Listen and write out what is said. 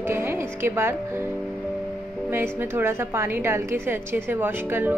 हैं। इसके बाद मैं इसमें थोड़ा सा पानी डाल के इसे अच्छे से वॉश कर लूँ।